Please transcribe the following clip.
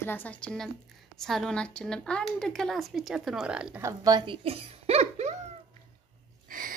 ክላሳችንም ሳሎናችንም አንድ class ብቻ ትኖራለህ አባቴ።